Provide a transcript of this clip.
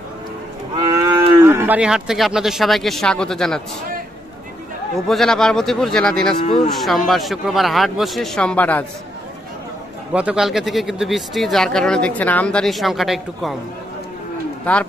আমবাড়ি হাট থেকে আপনাদের সবাইকে স্বাগত জানাচ্ছি। উপজেলা পার্বতীপুর, জেলা দিনাজপুর। সোমবার শুক্রবার হাট বসে, সোমবার আজ। গতকালকে থেকে কিন্তু বৃষ্টি, যার কারণে দেখছেন আমদানির সংখ্যাটা একটু কম। তার।